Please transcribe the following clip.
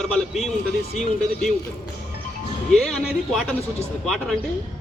సందర్భాల్లో బి ఉంటుంది, సి ఉంటుంది, డి ఉంటుంది. ఏ అనేది క్వార్టర్ని సూచిస్తుంది. క్వార్టర్ అంటే